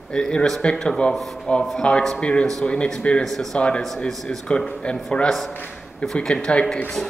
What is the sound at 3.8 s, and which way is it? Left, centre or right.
A man's voice, centre.